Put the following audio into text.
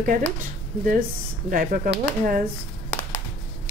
Look at it. This diaper cover has